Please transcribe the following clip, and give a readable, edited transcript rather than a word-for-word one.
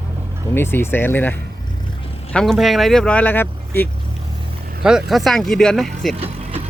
ตรงนี้400,000เลยนะ ทำกำแพงอะไรเรียบร้อยแล้วครับ อีก เขาสร้างกี่เดือนนะเสร็จ